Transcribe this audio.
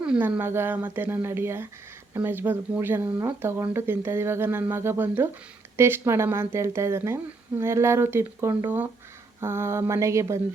ನನ್ನ ಮಗ ಮತ್ತು ನನ್ನ ಅಳಿಯ, ನಮ್ಮ ಯಜಮಾನ್ರು ಮೂರು ಜನನೂ ತೊಗೊಂಡು ತಿಂತಾಯಿದ್ದೀವಿ. ಇವಾಗ ನನ್ನ ಮಗ ಬಂದು ಟೇಸ್ಟ್ ಮಾಡಮ್ಮ ಅಂತ ಹೇಳ್ತಾ ಇದ್ದಾನೆ. ಎಲ್ಲರೂ ತಿಂದ್ಕೊಂಡು ಮನೆಗೆ ಬಂದ್ವಿ.